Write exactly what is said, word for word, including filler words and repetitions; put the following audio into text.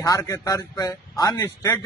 बिहार के तर्ज पे अन्य स्टेट।